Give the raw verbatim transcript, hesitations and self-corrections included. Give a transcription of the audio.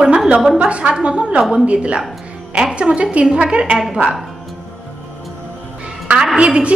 পরিমাণ লবণ বা স্বাদ মতন লবণ দিয়ে দিলাম, এক চামচের তিন ভাগের এক ভাগ। আর দিয়ে দিচ্ছি।